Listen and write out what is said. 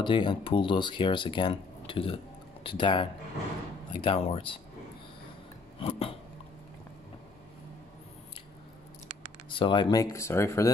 And pull those hairs again to down, like downwards. So I make, sorry for